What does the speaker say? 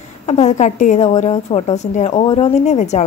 അപ്പോൾ അത് കട്ട് ചെയ്ത് ഓരോ ഫോട്ടോസിന്റെ ഓരോന്നിനെ വെച്ച്.